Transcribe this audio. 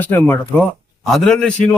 ಮಾಡಿದ್ರು. ಅದರಲ್ಲಿ ಶ್ರೀನಿವಾಸ.